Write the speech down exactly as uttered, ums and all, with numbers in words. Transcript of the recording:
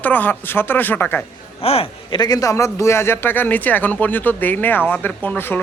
সতেরোশো টাকায়। হ্যাঁ, এটা কিন্তু আমরা দুই হাজার টাকার নিচে এখন পর্যন্ত দেই নাই, আমাদের পনেরো ষোলো।